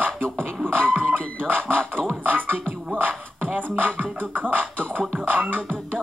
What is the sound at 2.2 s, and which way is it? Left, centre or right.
Music, right.